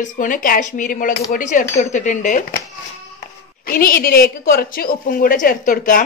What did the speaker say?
Spoon Kashmiri മുളക് പൊടി ചേർത്ത് കൊടുത്തിട്ടുണ്ട്. ഇനി ഇതിലേക്ക് കുറച്ച് ഉപ്പും കൂടെ ചേർത്ത് കൊടുക്കാം.